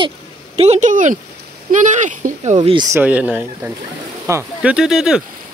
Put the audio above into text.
Turun, turun. Nak naik. Oh, biso yo naik. Ha, tu, tu, tu, tu.